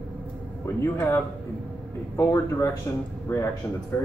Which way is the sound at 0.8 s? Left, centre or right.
Left.